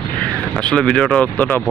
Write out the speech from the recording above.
আসলে ভিডিওটা অতটা।